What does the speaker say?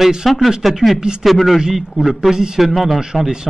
Sans que le statut épistémologique ou le positionnement dans le champ des sciences